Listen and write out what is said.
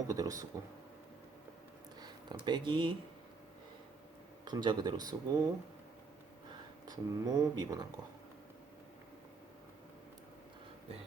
그대로 쓰고, 그다음 빼기 분자 그대로 쓰고 분모 미분한 거. 네.